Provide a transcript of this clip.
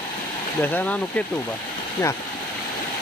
Biasanya anu kitu, Bah. Nya.